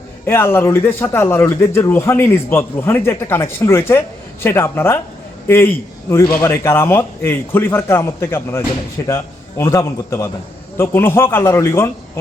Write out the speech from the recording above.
এই আল্লাহর ওলিদের সাথে আল্লাহর ওলিদের যে রুহানি নিসবত, রুহানি যে একটা কানেকশন রয়েছে, সেটা আপনারা এই নুরি বাবার এই কারামত, এই খলিফার কারামত থেকে আপনারা এখানে সেটা অনুধাবন করতে পারবেন। তো কোনো হক আল্লাহর অলিগণ।